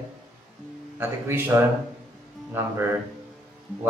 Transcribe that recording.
At equation number 1.